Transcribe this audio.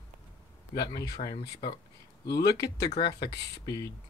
That many frames, but look at the graphics speed.